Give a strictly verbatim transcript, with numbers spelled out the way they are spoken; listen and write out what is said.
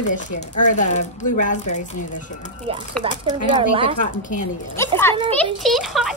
This year, or the blue raspberries new this year. Yeah, so that's gonna be our last. I don't think the cotton candy is. It's got fifteen hot